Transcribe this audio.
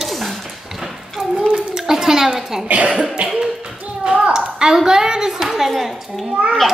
A 10 out of 10. I will go with this a 10 out of 10. Yeah.